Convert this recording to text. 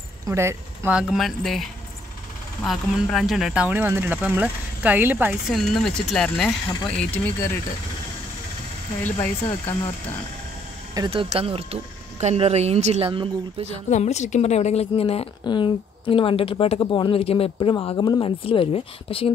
ഇവിടെ വാഗമൺ, ദേ വാഗമൺ ബ്രാഞ്ച് ഉണ്ട്, ടൗണിൽ വന്നിട്ടുണ്ട്. അപ്പോൾ നമ്മൾ കയ്യിൽ പൈസ ഒന്നും വെച്ചിട്ടില്ലായിരുന്നേ. അപ്പോൾ ATM കയറിയിട്ട് കയ്യിൽ പൈസ വെക്കാമെന്ന് ഓർത്താണ്, എടുത്ത് വെക്കാമെന്ന് ഓർത്തു. കാരണം റേഞ്ച് ഇല്ല, നമ്മൾ ഗൂഗിൾ പേ ചെയ്യാം. നമ്മൾ ശരിക്കും പറഞ്ഞാൽ എവിടെയെങ്കിലൊക്കെ ഇങ്ങനെ വൺ ഡേ ട്രിപ്പായിട്ടൊക്കെ പോകണമെന്ന് ഇരിക്കുമ്പോൾ എപ്പോഴും വാഗമൺ മനസ്സിൽ വരുവേ. പക്ഷേ ഇങ്ങനെ.